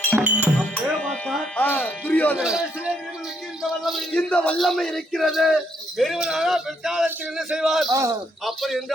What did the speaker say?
அப்பவே பார்த்தார் துரியோதனன் இந்த வல்லமை இருக்கிறது. பெருவனானா பிற்காலத்தில் என்ன செய்வார்? அப்படி என்று.